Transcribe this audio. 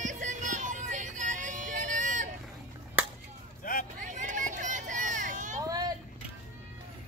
Up.